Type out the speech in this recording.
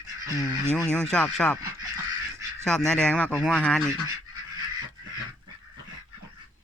หิวหิวชอบชอบ ชอบแหนแดงมากกว่าหัวอาหารอีก